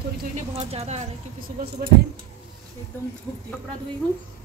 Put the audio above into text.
थोड़ी थोड़ी नहीं, बहुत ज़्यादा आ रहा है क्योंकि सुबह सुबह टाइम एकदम धूप थी। कपड़ा धोई हूँ।